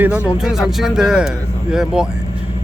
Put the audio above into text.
엄청 상층인데 예, 뭐.